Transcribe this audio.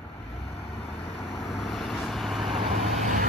(no speech)